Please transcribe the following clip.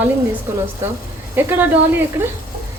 డాలీని తీసుకొని వస్తావు. ఎక్కడ డాలీ? ఎక్కడ?